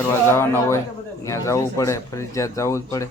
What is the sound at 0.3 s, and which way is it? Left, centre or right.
Speech, centre.